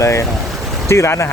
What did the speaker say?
เลยนะ ชื่อร้านอาหาร